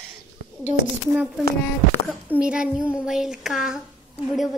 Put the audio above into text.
जो जिसमें आपको मेरा न्यू मोबाइल का वीडियो।